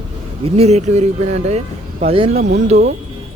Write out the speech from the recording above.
ఎన్ని రేట్లు పెరిగిపోయినాయంటే 10 ఏళ్ళ ముందు.